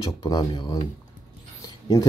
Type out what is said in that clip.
적분하면.